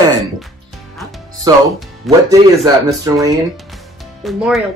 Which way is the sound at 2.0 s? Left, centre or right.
Centre.